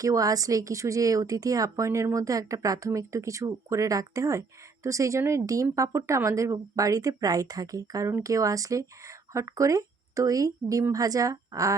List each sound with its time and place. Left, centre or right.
0.0 s speech: right